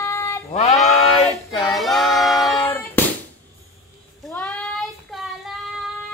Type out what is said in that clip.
White color. White color.